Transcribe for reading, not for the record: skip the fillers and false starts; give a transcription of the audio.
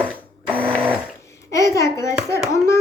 Evet arkadaşlar, ondan